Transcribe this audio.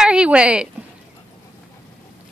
There he went.